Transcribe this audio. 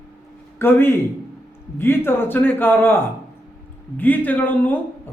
ಕವಿ, ಗೀತ ರಚನೆಕಾರ, ಗೀತೆಗಳನ್ನು.